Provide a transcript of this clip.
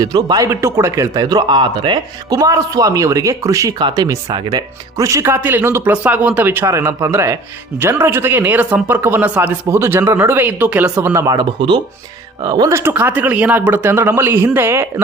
ಇದ್ರು, ಬಾಯಿ ಬಿಟ್ಟು ಕೂಡ ಕೇಳ್ತಾ ಇದ್ರು. ಆದರೆ ಕುಮಾರಸ್ವಾಮಿ ಅವರಿಗೆ ಕೃಷಿ ಖಾತೆ ಮಿಸ್ ಆಗಿದೆ. ಕೃಷಿ ಖಾತೆಯಲ್ಲಿ ಇನ್ನೊಂದು ಪ್ಲಸ್ ಆಗುವಂತ ವಿಚಾರ ಏನಪ್ಪಾ ಅಂದ್ರೆ, ಜನರ ಜೊತೆಗೆ ನೇರ ಸಂಪರ್ಕವನ್ನ ಸಾಧಿಸಬಹುದು, ಜನರ ನಡುವೆ ಇದ್ದು ಕೆಲಸವನ್ನ ಮಾಡಬಹುದು. ಒಂದಷ್ಟು ಖಾತೆಗಳು ಏನಾಗ್ಬಿಡುತ್ತೆ ಅಂದ್ರೆ, ನಮ್ಮಲ್ಲಿ ಹಿಂದೆ.